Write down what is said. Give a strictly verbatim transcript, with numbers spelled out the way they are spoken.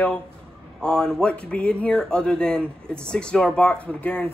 On what could be in here other than it's a sixty dollar box with a guarantee.